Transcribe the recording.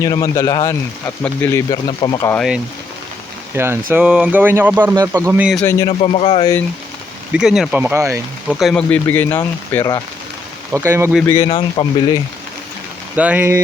Nyo naman dalahan at mag-deliver ng pamakain. Yan. So, ang gawin nyo ka-farmer, pag humingi sa inyo ng pamakain, bigyan nyo ng pamakain. Huwag kayo magbibigay ng pera. Huwag kayo magbibigay ng pambili. Dahil